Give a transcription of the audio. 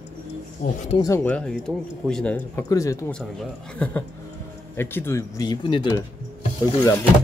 똥 싼 거야? 여기 똥 보이시나요? 밥그릇에 똥을 싸는 거야. 에키도 우리 이쁜이들 얼굴 왜 안 보이지?